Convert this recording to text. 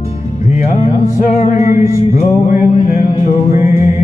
The answer is blowing in the wind.